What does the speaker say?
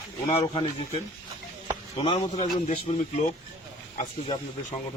ওনার ওখানে যেতেন। ওনার মতন একজন দেশপ্রেমিক লোক আজকে যে আপনাদের সংগঠন।